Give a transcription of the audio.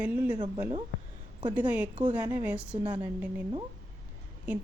వెల్లుల్లి రొబ్బలు కొద్దిగా ఎక్కువగానే వేస్తున్నానండి నేను.